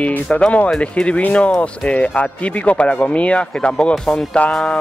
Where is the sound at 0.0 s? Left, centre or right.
Left.